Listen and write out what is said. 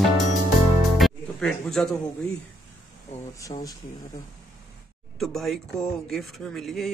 तो पेट पूजा तो हो गई और सांस नहीं आ रहा। तो भाई को गिफ्ट में मिली है।